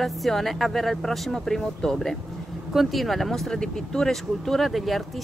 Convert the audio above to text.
L'inaugurazione avverrà il prossimo 1 ottobre. Continua la mostra di pittura e scultura degli artisti.